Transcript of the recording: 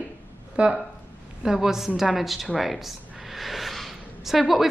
But there was some damage to roads. So what we've